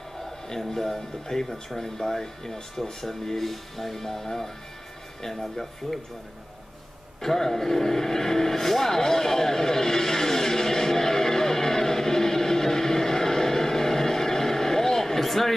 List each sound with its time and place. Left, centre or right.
0.5 s speech: centre
2.0 s speech: centre
7.2 s vehicle: centre